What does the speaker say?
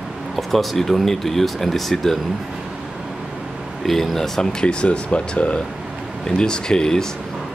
Of course, you don't need to use antecedent in some cases, but in this case,